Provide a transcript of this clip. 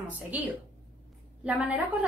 Seguido. La manera correcta.